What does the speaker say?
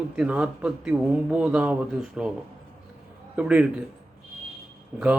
149வது ஸ்லோகம் எப்படி இருக்கு?